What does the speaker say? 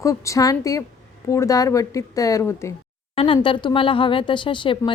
खूप छान ती पूरदार बट्टी तयार होते. त्यानंतर तुम्हाला हव्या तशा शेपमध्ये.